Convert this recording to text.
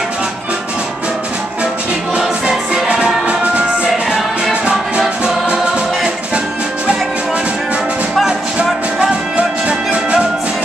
People all said, sit down, sit down, you're rocking the boat. And the devil will drag you under by the sharp of your checkered coat.